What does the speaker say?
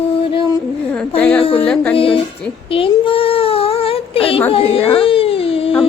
தேங்காய்க்குள்ளே தண்ணி வந்துச்சு. என் அது மாதிரி தான். வார்த்தைகள்.